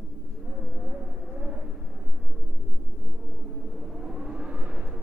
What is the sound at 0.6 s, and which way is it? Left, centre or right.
Vehicle, centre.